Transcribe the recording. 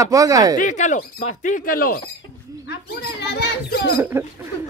Póngase. Mastíquelo, mastíquelo. Apúrale, Adenso.